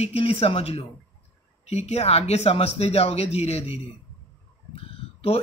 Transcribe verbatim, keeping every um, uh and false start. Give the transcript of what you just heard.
Basically समझ लो, ठीक है, आगे समझते जाओगे धीरे धीरे। तो।